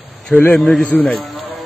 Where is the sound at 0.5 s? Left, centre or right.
Centre.